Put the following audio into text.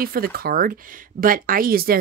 For the card, but I used it.